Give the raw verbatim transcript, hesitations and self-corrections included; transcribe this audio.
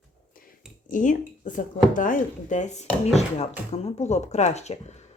І закладаю десь між яблуками. Було б краще.